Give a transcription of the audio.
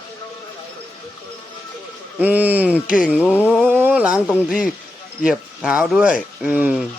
เก่ง โอ้ ล้างตรงที่เหยียบเท้าด้วย